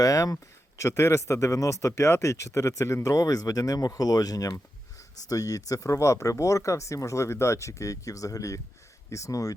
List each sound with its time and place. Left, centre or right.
0.0 s speech: left